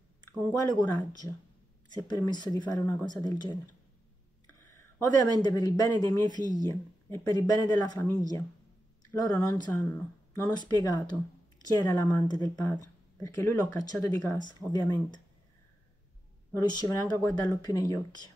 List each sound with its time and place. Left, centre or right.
0.5 s speech: centre
4.9 s speech: centre
16.5 s speech: centre